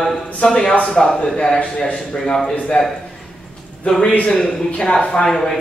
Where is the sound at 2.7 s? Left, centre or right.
Left.